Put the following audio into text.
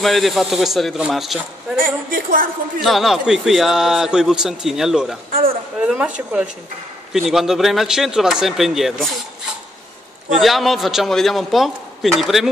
Come avete fatto questa retromarcia? Di qua al computer. No, no, qui con i pulsantini, allora. Allora. La retromarcia è quella al centro. Quindi quando preme al centro va sempre indietro. Sì. Vediamo, facciamo, vediamo un po'. Quindi premo.